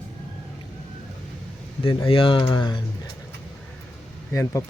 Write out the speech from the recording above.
Then ayan. Ayan pa.